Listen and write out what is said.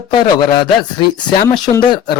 ರವರಾದ Shri Shyamsundar.